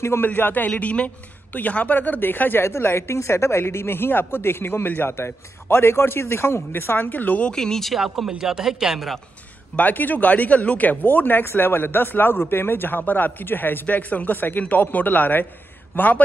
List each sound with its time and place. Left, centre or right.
0.0 s a man's voice: left
0.3 s a woman's voice: left
0.7 s a woman's voice: left
7.5 s speech: centre
8.0 s speech: centre
9.8 s a woman's voice: left